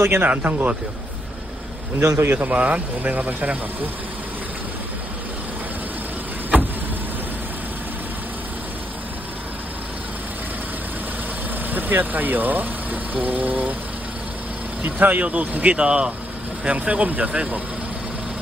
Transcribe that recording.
석에는 안 탄 것 같아요. 운전석에서만 운행하던 차량 같고. 스페어 타이어 있고 뒷타이어도 두 개 다 그냥 새 겁니다. 새 거.